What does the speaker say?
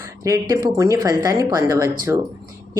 రెట్టింపు పుణ్య ఫలితాన్ని పొందవచ్చు.